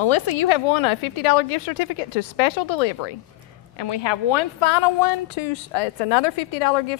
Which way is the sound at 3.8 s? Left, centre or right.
Left.